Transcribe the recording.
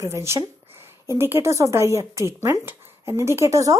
prevention, indicators of diarrhea treatment, and indicators of